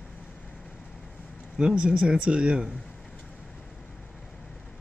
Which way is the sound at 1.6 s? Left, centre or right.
Centre.